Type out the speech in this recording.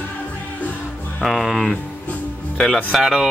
Selazaro.